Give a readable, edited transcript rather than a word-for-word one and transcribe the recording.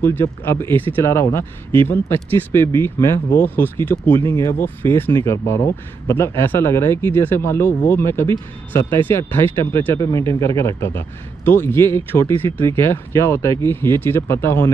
जब अब एसी चला रहा हूँ ना, इवन 25 पे भी मैं वो उसकी जो कूलिंग है वो फेस नहीं कर पा रहा हूँ। मतलब ऐसा लग रहा है कि जैसे मान लो वो मैं कभी 27 या 28 टेम्परेचर पे मेंटेन करके रखता था। तो ये एक छोटी सी ट्रिक है। क्या होता है कि ये चीज़ें पता होने